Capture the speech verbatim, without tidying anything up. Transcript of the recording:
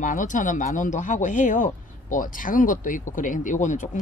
만 오천 원, 만 원도 하고 해요. 뭐 작은 것도 있고 그래. 근데 요거는 조금.